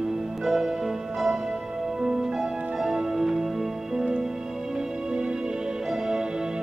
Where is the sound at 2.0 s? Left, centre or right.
Centre.